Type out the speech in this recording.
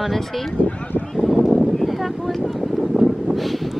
Wanna see? That one.